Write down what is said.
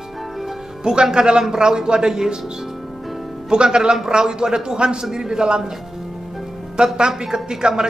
Bukankah dalam perahu itu ada Yesus? Bukankah dalam perahu itu ada Tuhan sendiri di dalamnya? Tetapi ketika mereka